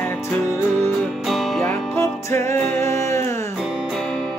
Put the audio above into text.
เธอ อยากพบเธอ